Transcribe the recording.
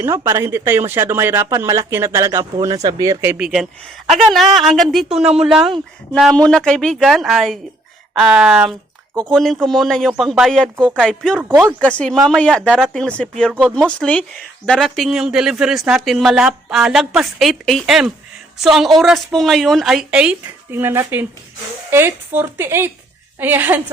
No, para hindi tayo masyado mahirapan, malaki na talaga ang puhunan sa beer, kaibigan. Agan hanggang dito na mo lang na muna, kaibigan, ay kukunin ko muna yung pangbayad ko kay Puregold kasi mamaya darating na si Puregold. Mostly, darating yung deliveries natin lagpas 8 a.m. So, ang oras po ngayon ay 8. Tingnan natin. 8:48. Ayan.